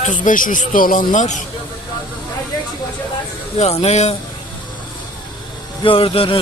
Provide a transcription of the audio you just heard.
35 üstü olanlar yani gördüğünüz.